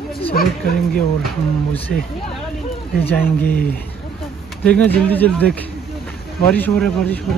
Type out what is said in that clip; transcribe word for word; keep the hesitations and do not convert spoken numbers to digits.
Select करेंगे और हम उसे ले जाएंगे। देखना जल्दी जल्दी देख, बारिश हो रहा है, बारिश हो रहा है।